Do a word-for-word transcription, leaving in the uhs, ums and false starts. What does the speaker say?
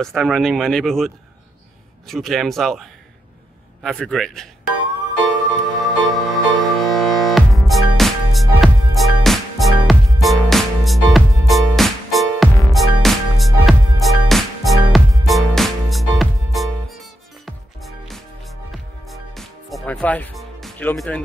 First time running my neighborhood, two kilometers out. I feel great. four point five kilometer in.